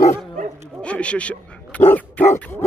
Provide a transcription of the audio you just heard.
ش ش ش.